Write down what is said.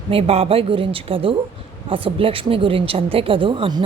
మీ బాబాయ్ గురించి కదూ, ఆ సుబ్బలక్ష్మి గురించి అంతే కదూ అన్నారు.